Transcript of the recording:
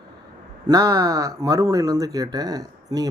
நான் மறுமுனையிலேருந்து கேட்டேன், நீங்கள்